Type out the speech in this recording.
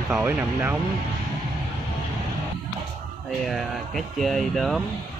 Tỏi nằm đóng. Đây cá chê đốm.